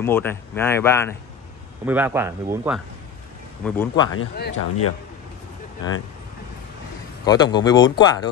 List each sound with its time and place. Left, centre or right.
0.0 s speech: centre
1.9 s speech: centre
3.6 s speech: centre
4.1 s speech: left
7.2 s speech: centre